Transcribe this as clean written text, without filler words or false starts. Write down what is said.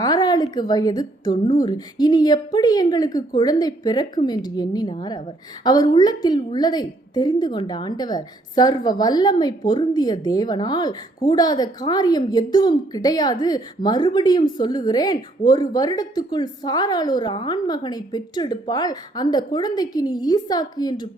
சாராளுக்கு வயது 90. இனி எப்படி எங்களுக்கு குழந்தை பிறக்கும் என்று எண்ணினார் அவர். அவர் உள்ளத்தில் உள்ளதை தெரிந்து கொண்ட ஆண்டவர், சர்வ வல்லமை பொருந்திய தேவனால் கூடாத காரியம் எதுவும் கிடையாது. மறுபடியும் சொல்லுகிறேன், ஒரு வருடத்துக்குள் சாராள் ஒரு ஆண்மகனை பெற்றெடுப்பாள். அந்த குழந்தைக்கு நீ ஈசாக்கு என்று